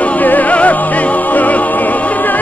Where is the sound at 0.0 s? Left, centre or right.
Left.